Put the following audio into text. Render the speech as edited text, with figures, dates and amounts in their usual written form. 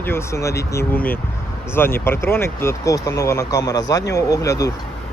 Радіуси на літній гумі, задній парктроник, додатково встановлена камера заднього огляду.